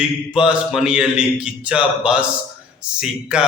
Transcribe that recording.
Big boss ಮನೆಯಲ್ಲಿ Kichcha boss ಸಿಕ್ಕ.